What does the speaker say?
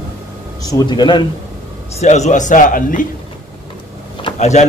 So daga nan sai a zo a sa alli a ja.